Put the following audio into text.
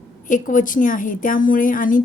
एकवचनी आहे, त्यामुळे आणि.